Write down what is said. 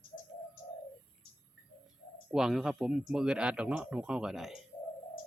กว้างอยู่ครับผมบ่อึดอัดดอกเนาะนกเฮาก็ได้